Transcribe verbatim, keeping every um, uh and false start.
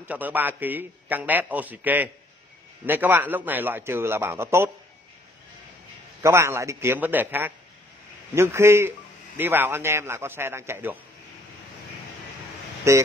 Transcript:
Cho tới ba ký căng đét ô xì kê. Nên các bạn lúc này loại trừ là bảo nó tốt, các bạn lại đi kiếm vấn đề khác. Nhưng khi đi vào anh em là con xe đang chạy được thì.